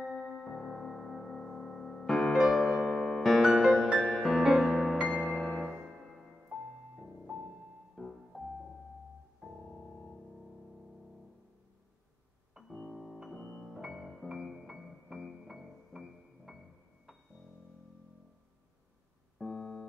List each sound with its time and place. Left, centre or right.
0.0 s music: centre
5.0 s music: left
5.3 s music: centre
5.8 s music: centre
12.7 s keyboard: centre
13.0 s music: centre
13.7 s music: centre
19.3 s music: centre